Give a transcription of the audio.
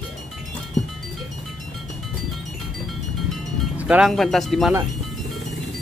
Sekarang pentas di mana?